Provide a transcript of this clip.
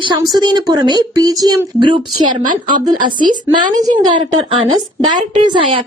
ഷംസുദ്ദീന് പുറമെ PGM group chairman Abdul Azeez, managing director Anas, ഡയറക്ടേഴ്സായ